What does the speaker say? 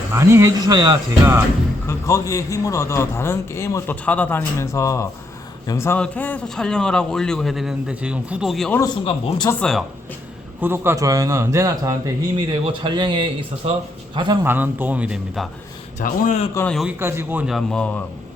많이 해주셔야 제가 거기에 힘을 얻어 다른 게임을 또 찾아다니면서 영상을 계속 촬영을 하고 올리고 해드리는데 지금 구독이 어느 순간 멈췄어요. 구독과 좋아요는 언제나 저한테 힘이 되고 촬영에 있어서 가장 많은 도움이 됩니다. 자, 오늘 거는 여기까지고 이제 뭐.